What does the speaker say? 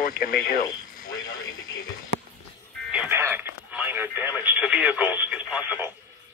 York and Mayhill. Radar indicated. Impact, minor damage to vehicles is possible.